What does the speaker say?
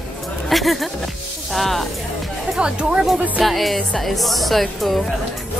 That. Look how adorable this is. That is so cool.